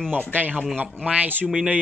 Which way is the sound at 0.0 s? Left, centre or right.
Left.